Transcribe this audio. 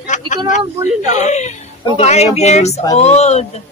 Hindi ko naman bulol ah. 5 years old.